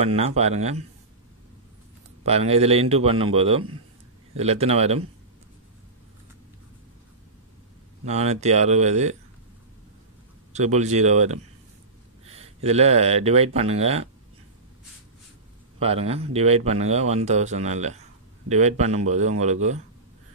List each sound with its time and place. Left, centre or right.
0.0 s speech: centre
2.2 s a man's voice: centre
8.0 s speech: centre
10.5 s speech: centre
12.6 s a man's voice: centre
15.8 s speech: centre